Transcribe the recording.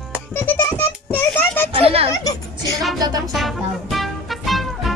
Ano na? Sino na magtatanong sa Ikaw.